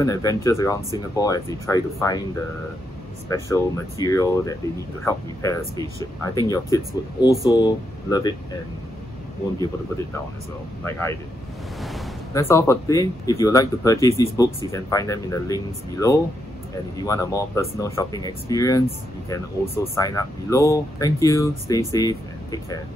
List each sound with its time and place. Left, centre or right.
0.0 s speech: centre
3.3 s speech: centre
10.8 s speech: centre